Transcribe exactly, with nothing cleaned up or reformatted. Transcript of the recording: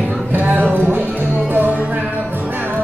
Paddle wheel go round and round.